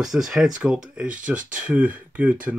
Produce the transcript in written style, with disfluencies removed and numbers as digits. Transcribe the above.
This head sculpt is just too good to